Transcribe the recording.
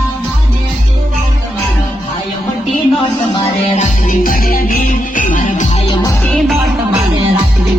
માને તું વાત, મારો ભાઈ મોટી નોટ મારે રાખવી પડે ભીડ, મારા ભાઈ મોટી નોટ મારે રાખવી.